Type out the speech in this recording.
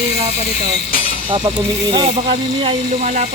Hirapan ito. Kapag umiinit. Ah, baka mimiya yung lumalapat.